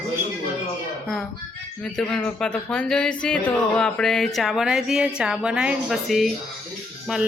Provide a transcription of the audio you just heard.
હા, મિતુભાઈ પપ્પા તો ફોન જોઈ છે. તો હવે આપણે ચા બનાવી દઈએ. ચા બનાવીને પછી.